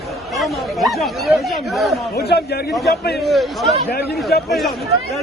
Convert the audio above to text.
Hocam, hocam, hocam gerginlik yapmayın. Gerginlik yapmayın.